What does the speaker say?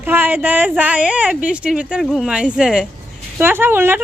খায় দায় যায়, বৃষ্টির ভিতর ঘুমাইছে। তোমার সব উল্টা।